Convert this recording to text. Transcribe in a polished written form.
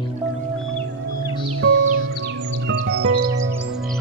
(no speech)